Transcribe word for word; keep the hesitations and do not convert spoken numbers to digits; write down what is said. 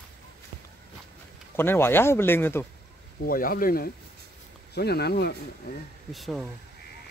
Konen wayah beling itu. Wayah beling nih. Soalnya nan. Bisa.